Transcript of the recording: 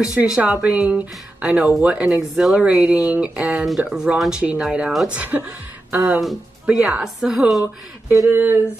Grocery shopping. I know, what an exhilarating and raunchy night out. But yeah, so it is.